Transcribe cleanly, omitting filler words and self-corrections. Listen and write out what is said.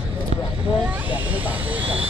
两颗打多少？